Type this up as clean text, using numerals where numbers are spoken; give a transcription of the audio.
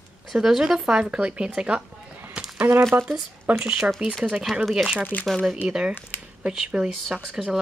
So those are the 5 acrylic paints I got. And then I bought this bunch of Sharpies because I can't really get Sharpies where I live either, which really sucks because I love